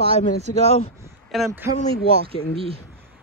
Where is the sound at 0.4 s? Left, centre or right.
Right.